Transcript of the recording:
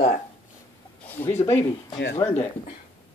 That. Well, he's a baby. He's learned it.